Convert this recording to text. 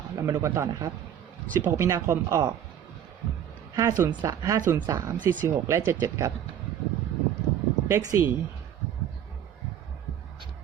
เรามาดูกันต่อนะครับ 16 มีนาคมออก 503 503 46 และ 77 ครับ เลข 4